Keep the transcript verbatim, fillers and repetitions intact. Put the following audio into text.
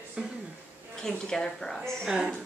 Mm-hmm. Came together for us. Um,